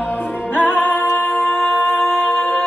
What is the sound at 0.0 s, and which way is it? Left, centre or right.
Music, left.